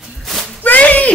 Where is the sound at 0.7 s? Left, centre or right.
Left.